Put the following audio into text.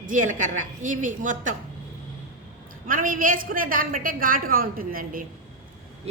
జీలకర్ర. ఇవి మొత్తం మనం ఇవి వేసుకునే దాన్ని బట్టే ఘాటుగా ఉంటుందండి.